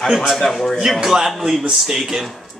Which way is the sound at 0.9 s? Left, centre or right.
Centre.